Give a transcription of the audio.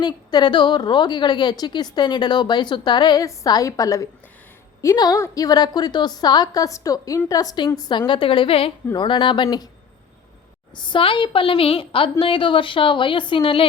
ತೆರೆದು ರೋಗಿಗಳಿಗೆ ಚಿಕಿತ್ಸೆ ನೀಡಲು ಬಯಸುತ್ತಾರೆ ಸಾಯಿ ಪಲ್ಲವಿ. ಇನ್ನು ಇವರ ಕುರಿತು ಸಾಕಷ್ಟು ಇಂಟ್ರೆಸ್ಟಿಂಗ್ ಸಂಗತಿಗಳಿವೆ, ನೋಡೋಣ ಬನ್ನಿ. ಸಾಯಿ ಪಲ್ಲವಿ 15 ವರ್ಷ ವಯಸ್ಸಿನಲ್ಲೇ.